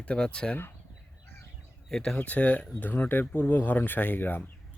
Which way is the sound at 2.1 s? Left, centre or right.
Left.